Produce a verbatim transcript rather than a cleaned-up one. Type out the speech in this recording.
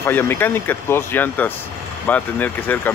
Falla mecánica, dos llantas va a tener que ser cambiadas.